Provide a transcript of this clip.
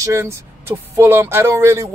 To Fulham. I don't really